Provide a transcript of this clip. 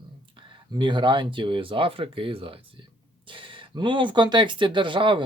мігрантів із Африки і з Азії. Ну, в контексті держави.